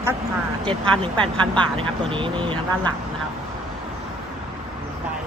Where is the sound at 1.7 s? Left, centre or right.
Centre.